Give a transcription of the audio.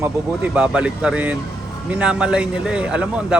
Mabubuti, babalik rin. Minamalay nila eh. Alam mo, ang